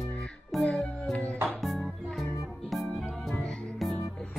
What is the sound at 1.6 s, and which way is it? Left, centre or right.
Music, centre.